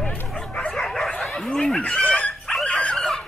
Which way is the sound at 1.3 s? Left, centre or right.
Centre.